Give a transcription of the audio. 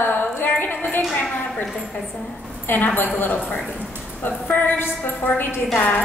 We are gonna go get Grandma a birthday present and have like a little party. But first, before we do that,